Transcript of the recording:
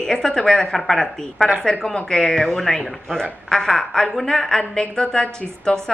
Esta te voy a dejar para ti, para hacer como que una y una. Okay. Ajá, ¿alguna anécdota chistosa?